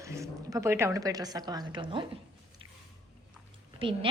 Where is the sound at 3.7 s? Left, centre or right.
Centre.